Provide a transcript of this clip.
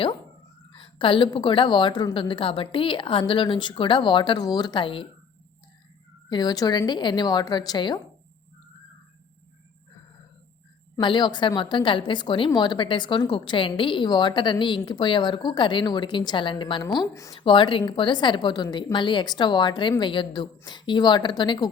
కల్లుప్పు కూడా వాటర్ ఉంటుంది కాబట్టి అందులో నుంచి కూడా వాటర్ ఊరుతాయి. ఇదిగో చూడండి ఎన్ని వాటర్ వచ్చాయో. మళ్ళీ ఒకసారి మొత్తం కలిపేసుకొని మూత పెట్టేసుకొని కుక్ చేయండి. ఈ వాటర్ అన్నీ ఇంకిపోయే వరకు కర్రీని ఉడికించాలండి మనము. వాటర్ ఇంకిపోతే సరిపోతుంది, మళ్ళీ ఎక్స్ట్రా వాటర్ ఏం వేయొద్దు. ఈ వాటర్తోనే కుక్.